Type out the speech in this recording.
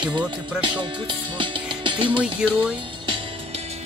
Чего ты прошел путь свой, ты мой герой.